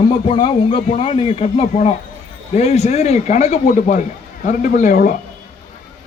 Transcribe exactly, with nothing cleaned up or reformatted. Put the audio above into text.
நம்ம பணம், உங்கள் பணம், நீங்கள் கட்டின பணம். தயவு செய்து நீங்கள் கணக்கு போட்டு பாருங்கள், கரண்ட் பில்லு எவ்வளோ.